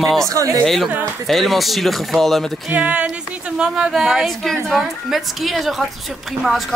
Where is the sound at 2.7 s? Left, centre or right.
Centre.